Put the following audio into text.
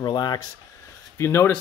Relax. If you notice